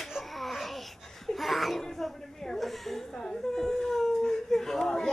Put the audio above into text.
Yourself in the mirror for the first time. Yeah.